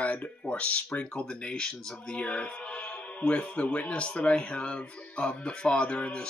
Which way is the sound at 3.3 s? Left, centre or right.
Left.